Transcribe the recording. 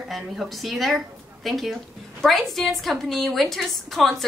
And we hope to see you there. Thank you. Brighton's Dance Company Winter's Concert.